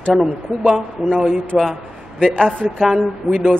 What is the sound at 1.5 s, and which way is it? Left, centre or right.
Speech, centre.